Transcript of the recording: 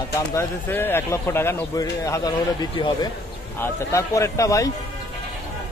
দাম চাইতেছে 1 লক্ষ টাকা, 90,000 হলে বিক্রি হবে। আচ্ছা, তারপরেরটা ভাই?